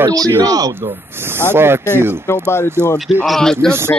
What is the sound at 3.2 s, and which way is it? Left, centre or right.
Speech, centre.